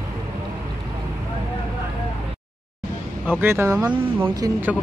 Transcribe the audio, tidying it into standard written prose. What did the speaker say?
Oke teman-teman, mungkin cukup.